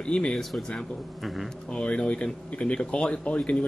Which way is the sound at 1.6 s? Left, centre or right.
Centre.